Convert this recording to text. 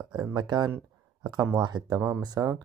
مكان رقم 1، تمام. مثلا.